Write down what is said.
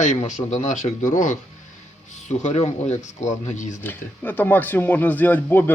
Що на наших дорогах з сухарем ой як складно їздити. Это максимум можно сделать бобер.